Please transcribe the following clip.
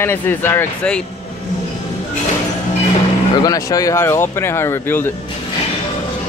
Genesis RX-8. We're gonna show you how to open it, how to rebuild it.